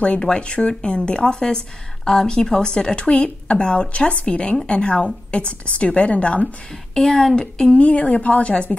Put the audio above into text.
Played Dwight Schrute in The Office. He posted a tweet about chest feeding and how it's stupid and dumb, and immediately apologized.